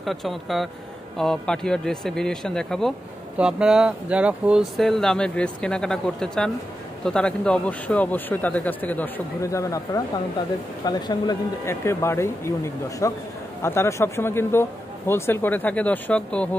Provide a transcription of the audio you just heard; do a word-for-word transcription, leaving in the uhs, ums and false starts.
চমৎকার পার্টিওয়ার ড্রেসের ভেরিয়েশন দেখাবো। তো আপনারা যারা হোলসেল দামে ড্রেস কেনাকাটা করতে চান, তো তারা কিন্তু অবশ্যই অবশ্যই তাদের কাছ থেকে দর্শক ঘুরে যাবেন আপনারা, কারণ তাদের কালেকশানগুলো কিন্তু একেবারেই ইউনিক দর্শক। আর তারা সবসময় কিন্তু হোলসেল করে থাকে দর্শক। তো।